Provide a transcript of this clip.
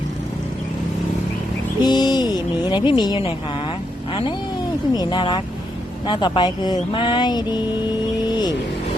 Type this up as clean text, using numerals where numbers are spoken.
พี่หมีไหนพี่หมีอยู่ไหนคะนี่พี่หมีน่ารัก หน้าต่อไปคือไม่ดี